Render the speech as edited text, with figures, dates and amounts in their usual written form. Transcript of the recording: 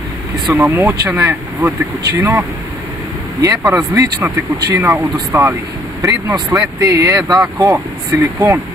Ki so namočene v tekočino, je pa različna tekočina od ostalih. Prednost le te je, da ko silikon